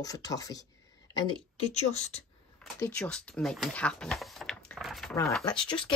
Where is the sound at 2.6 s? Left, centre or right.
Centre.